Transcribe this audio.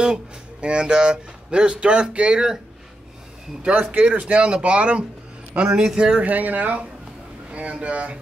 And there's Darth Gator. Darth Gator's down the bottom, underneath here, hanging out. And